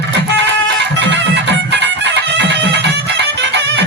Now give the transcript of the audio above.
(no speech)